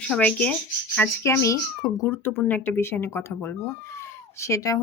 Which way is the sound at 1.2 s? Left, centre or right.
Left.